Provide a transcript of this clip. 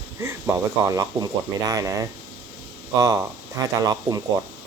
บอกไว้ก่อนล็อกปุ่มกดไม่ได้นะ ก็ถ้าจะล็อกปุ่มกด